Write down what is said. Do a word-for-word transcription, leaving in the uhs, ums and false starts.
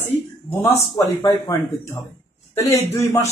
Bonus qualify point করতে হবে। তাহলে এই দুই মাস।